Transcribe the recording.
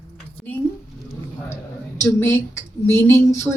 To make meaningful.